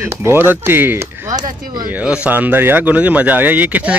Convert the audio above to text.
बहुत अच्छी, बहुत अच्छी बोलती है। शानदार यार गुनू जी, मजा आ गया। ये किसने?